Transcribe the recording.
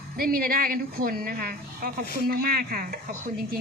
ได้มีรายได้กันทุกคนนะคะ ก็ขอบคุณมากๆค่ะ ขอบคุณจริงๆ